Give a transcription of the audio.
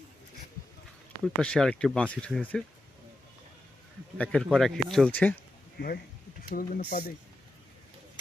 ওই পাশে আরেকটি মাছ হিট হয়েছে। একের পর এক হিট চলছে। ভাই, একটু সুযোগ জন্য পা দেই।